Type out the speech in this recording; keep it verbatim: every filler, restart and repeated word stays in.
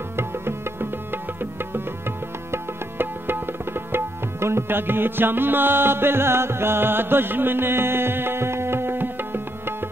कुंटगी Chamma Bilga दुश्मने।